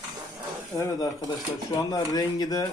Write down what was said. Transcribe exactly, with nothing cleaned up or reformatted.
Evet arkadaşlar, şu anda rengi de